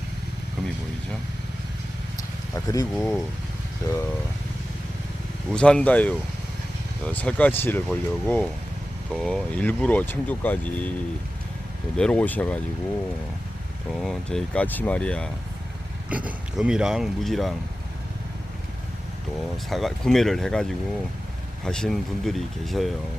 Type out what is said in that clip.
금이 보이죠? 아, 그리고 우산다육 설까치를 보려고 또 일부러 청주까지 내려오셔가지고 또 저희 까치마리아 금이랑 무지랑 또 구매를 해가지고 가신 분들이 계셔요.